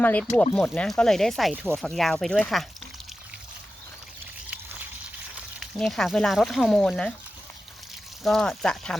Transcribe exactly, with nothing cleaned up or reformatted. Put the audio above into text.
เมล็ดบวบหมดนะ ก็เลยได้ใส่ถั่วฝักยาวไปด้วยค่ะ นี่ค่ะ เวลารดฮอร์โมนนะ ก็จะทำ